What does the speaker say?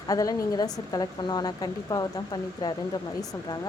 அதெல்லாம் நீங்கள் தான் சார் கலெக்ட் பண்ணோம், ஆனால் கண்டிப்பாக அவர் தான் பண்ணிக்கிறாருன்ற மாதிரி சொல்கிறாங்க.